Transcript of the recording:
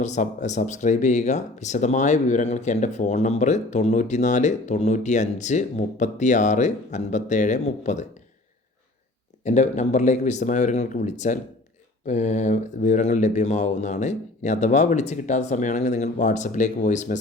Subscribe ചെയ്യുക. വിശദമായ വിവരങ്ങൾക്ക് എന്റെ ഫോൺ നമ്പർ 9495365730. എന്റെ നമ്പറിലേക്ക് വിശദമായ വിവരങ്ങൾക്ക് വിളിച്ചാൽ വിവരങ്ങൾ ലഭ്യമാവുന്നതാണ്. ഇനി അഥവാ വിളിച്ച് കിട്ടാത്ത സമയമാണെങ്കിൽ നിങ്ങൾ വാട്സപ്പിലേക്ക് വോയിസ് മെസ്സേജ്.